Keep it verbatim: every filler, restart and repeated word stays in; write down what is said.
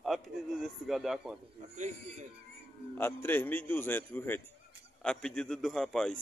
A pedida desse gado é a quanto? A três mil e duzentos. A três mil e duzentos, viu, gente? A pedida do rapaz.